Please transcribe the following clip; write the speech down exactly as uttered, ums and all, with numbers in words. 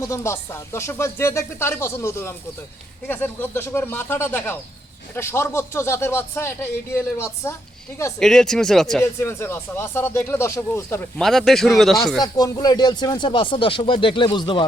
মতন বাচ্চা। দর্শক ভাই যে দেখবে তারই পছন্দ হতো আমি কোথায়, ঠিক আছে? দর্শক ভাইয়ের মাথাটা দেখাও, এটা সর্বোচ্চ জাতের বাচ্চা, এটা এডিএল এর বাচ্চা, ঠিক আছে? এডিএল সিমেন্সের বাচ্চা। এডিএল সিমেন্সের বাচ্চা। বাচ্চারা দেখলে দর্শক ভাই বুঝতে পারবে। মাথার থেকে শুরু করে দর্শক। বাচ্চা কোনগুলো এডিএল সিমেন্সের বাচ্চা দর্শক ভাই দেখলে বুঝতে পারবে।